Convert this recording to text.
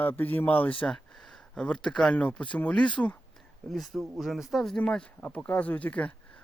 Підіймалися вертикально по цьому лісу. Ліс вже не став знімати, а показую тільки.